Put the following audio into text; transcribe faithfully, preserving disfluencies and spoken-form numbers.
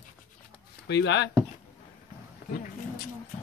ពីរដែរ។